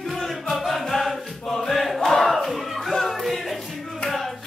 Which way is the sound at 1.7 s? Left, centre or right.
Centre.